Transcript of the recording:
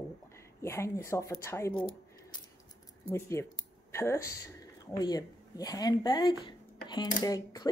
You hang this off a table with your purse or your handbag clip.